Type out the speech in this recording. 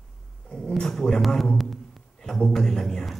Un sapore amaro nella bocca della mia.